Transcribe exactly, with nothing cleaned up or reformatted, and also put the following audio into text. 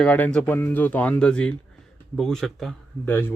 गाड्यांचा पण जो तो अंदाज येईल. बघू शकता डॅशबोर्ड.